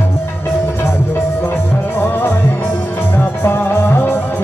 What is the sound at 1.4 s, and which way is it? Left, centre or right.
Music, left.